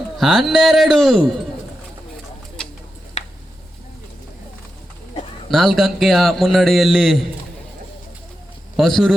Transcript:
12. 4 ಅಂಕೆಯ ಮುನ್ನಡೆಯಲ್ಲಿ ಹೊಸೂರು.